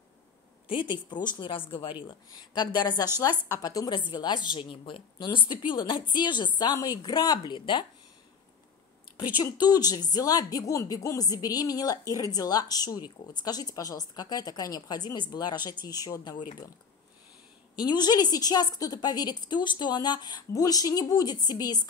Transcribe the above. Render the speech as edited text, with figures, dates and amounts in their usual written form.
Ты это и в прошлый раз говорила, когда разошлась, а потом развелась с Женей Б. Но наступила на те же самые грабли, да? Причем тут же взяла, бегом-бегом забеременела и родила Шурику. Вот скажите, пожалуйста, какая такая необходимость была рожать еще одного ребенка? И неужели сейчас кто-то поверит в то, что она больше не будет себе искать?